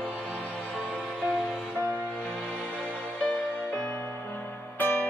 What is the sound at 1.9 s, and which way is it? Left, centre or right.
Music, centre.